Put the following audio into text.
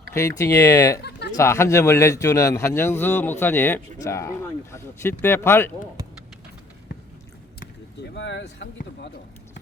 페인팅에 자, 한 점을 내주는 한영수 목사님. 자, 10대 8. 제발 상기도 받아.